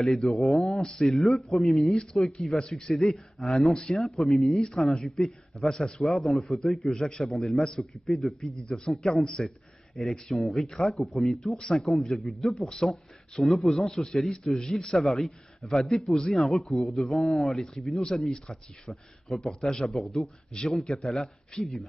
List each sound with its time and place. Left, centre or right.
0.0 s a man's voice: centre
0.4 s a man's voice: centre
5.7 s a man's voice: centre
15.0 s a man's voice: centre
21.5 s a man's voice: centre